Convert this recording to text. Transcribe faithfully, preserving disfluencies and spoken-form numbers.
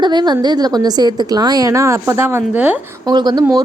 கூடவே வந்து இதில் கொஞ்சம் சேர்த்துக்கலாம். ஏன்னா அப்போ தான் வந்து உங்களுக்கு வந்து மொறு.